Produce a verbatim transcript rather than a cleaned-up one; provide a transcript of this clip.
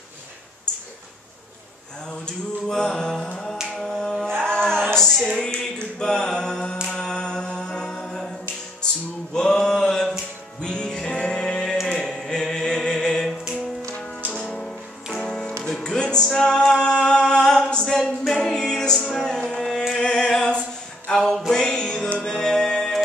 How do I say goodbye to what we had? The good times that made us laugh outweigh the bad.